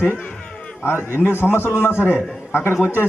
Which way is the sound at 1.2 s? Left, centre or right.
Left.